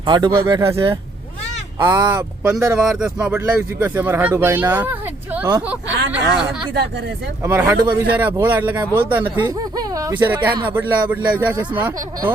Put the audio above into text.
હાડુભાઈ બેઠા છે. આ 15 વાર ચશ્મા બદલાવી ચૂક્યો છે અમારા હાડુભાઈના. હં? અમારા હાડુભાઈ બિચારા ભોળા એટલે કાંઈ બોલતા નથી. બિચારા ક્યારના બદલાવ બદલાવ છે ચશ્મા. હં?